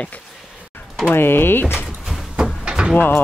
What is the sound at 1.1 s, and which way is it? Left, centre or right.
Speech, left.